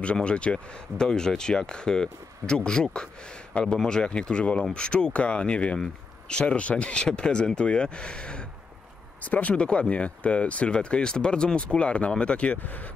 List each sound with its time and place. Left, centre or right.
0.0 s speech: left
9.2 s speech: left
12.5 s speech: left